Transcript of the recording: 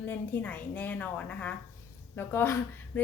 เล่นที่ไหนแน่นอนนะคะ แล้วก็